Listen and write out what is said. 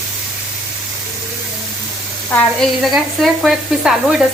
আর এই জায়গায় আছে কয়েক পিস আলু, এটা।